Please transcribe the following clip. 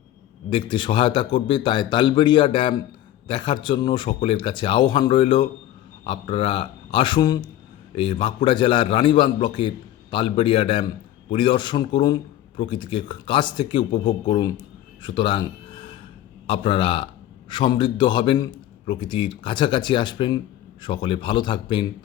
দেখতে সহায়তা করবে। তাই তালবেড়িয়া ড্যাম দেখার জন্য সকলের কাছে আহ্বান রইল, আপনারা আসুন, এই বাঁকুড়া জেলার রানীবাঁধ ব্লকের তালবেড়িয়া ড্যাম পরিদর্শন করুন, প্রকৃতিকে কাছ থেকে উপভোগ করুন। সুতরাং আপনারা সমৃদ্ধ হবেন, প্রকৃতির কাছাকাছি আসবেন। সকলে ভালো থাকবেন।